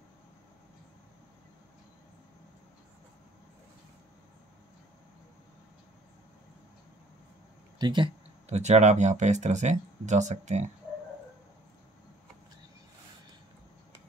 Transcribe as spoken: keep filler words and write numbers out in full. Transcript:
ठीक है, तो चढ़ आप यहाँ पे इस तरह से जा सकते हैं।